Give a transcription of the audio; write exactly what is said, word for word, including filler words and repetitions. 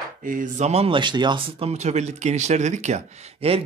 E, zamanla işte yağsızlıktan mütevellit genişler dedik ya. Eğer